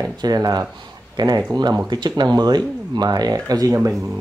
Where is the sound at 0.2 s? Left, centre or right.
Right.